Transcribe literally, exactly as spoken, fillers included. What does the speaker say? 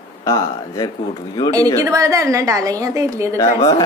ആ കൂട്ടറിക്ക് എനിക്കിതുപോലെ തരണം കേട്ടോ, അല്ലെങ്കിൽ ഞാൻ തരില്ല. ഇത്. അപ്പൊ.